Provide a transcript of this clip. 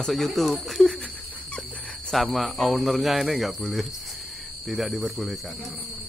Masuk YouTube. Sama ownernya ini nggak boleh, tidak diperbolehkan.